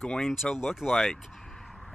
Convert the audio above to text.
Going to look like.